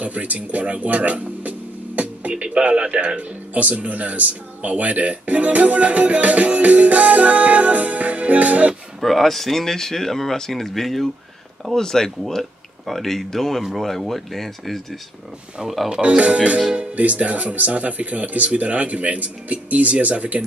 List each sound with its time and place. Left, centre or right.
0.0 s speech: right
9.0 s speech: centre
11.7 s speech: centre
15.9 s speech: right